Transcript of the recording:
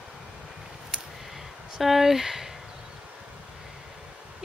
So.